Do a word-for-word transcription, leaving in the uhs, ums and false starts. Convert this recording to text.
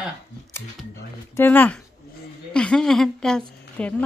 Thế nào? Tiền.